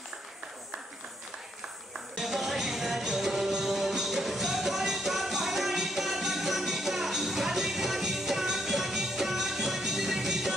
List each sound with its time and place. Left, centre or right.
2.1 s music: centre